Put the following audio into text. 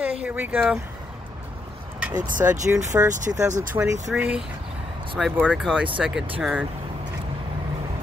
Okay, here we go. It's June 1st, 2023. It's my Border Collie's second turn.